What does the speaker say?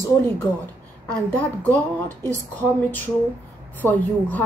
Only God, and that God is coming through for you.